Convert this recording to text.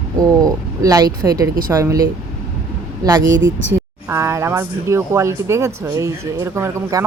ও light fight আর কি সবাই মিলে লাগিয়ে দিচ্ছে। আর আমার ভিডিও কোয়ালিটি দেখেছো, এই যে এরকম এরকম কেন।